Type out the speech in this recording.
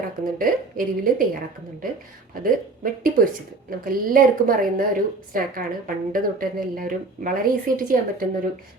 തയ്യാറാക്കുന്നുണ്ട്, എരിവിൽ തയ്യാറാക്കുന്നുണ്ട്. അത് വെട്ടിപ്പൊരിച്ചത് നമുക്കെല്ലാവർക്കും അറിയുന്ന ഒരു സ്നാക്കാണ്. പണ്ട് തൊട്ട് തന്നെ എല്ലാവരും വളരെ ഈസി ആയിട്ട് ചെയ്യാൻ പറ്റുന്നൊരു